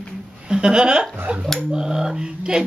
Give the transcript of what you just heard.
Take.